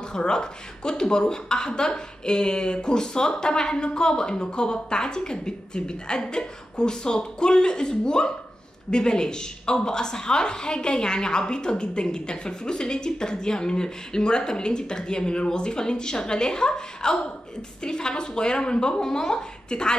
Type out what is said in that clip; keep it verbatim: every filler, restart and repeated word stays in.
اتخرجت كنت بروح احضر آه، كورسات تبع النقابة. النقابة بتاعتي كانت بت- بتقدم كورسات كل أسبوع ببلاش أو بأسعار حاجة يعني عبيطه جدا جدا. فالفلوس اللي انت بتاخديها من المرتب اللي انت بتاخديها من الوظيفة اللي انت شغلاها، أو تستلفي حاجة صغيرة من بابا وماما تتعلمي.